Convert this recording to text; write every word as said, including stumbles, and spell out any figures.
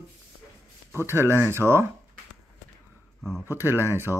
포트헬렌에서 어, 포트헬렌에서.